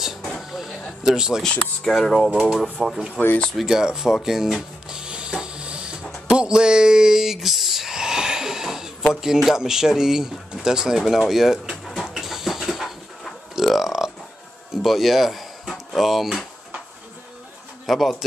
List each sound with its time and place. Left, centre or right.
0.4 s a sound: centre
1.4 s speech: centre
3.2 s speech: centre
3.5 s speech: centre
6.2 s a sound: centre
9.2 s speech: centre
11.8 s dog: centre
14.8 s speech: centre
17.8 s speech: centre